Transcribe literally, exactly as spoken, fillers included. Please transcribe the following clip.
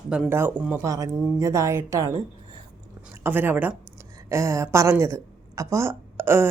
അക്ബറിന്റെ ഉമ്മ പറഞ്ഞതായിട്ടാണ് അവരവിടെ പറഞ്ഞത്. അപ്പോൾ.